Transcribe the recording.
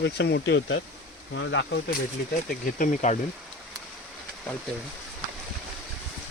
पेक्षा मोठे होतात. तुम्हाला दाखवतो, भेटली तर ते घेतो मी काढून. चालतंय.